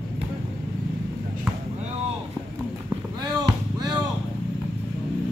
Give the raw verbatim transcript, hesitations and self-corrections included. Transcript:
Juego, juego, juego.